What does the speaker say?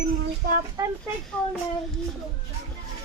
Monta pempek.